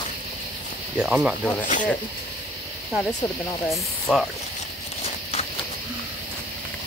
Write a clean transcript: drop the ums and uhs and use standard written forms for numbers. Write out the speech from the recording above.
Yeah, I'm not doing that shit. No, this would have been all bad. Fuck.